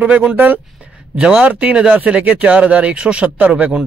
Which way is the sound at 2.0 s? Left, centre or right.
Right.